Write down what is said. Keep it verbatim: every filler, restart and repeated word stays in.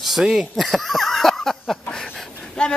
Sí. Ya me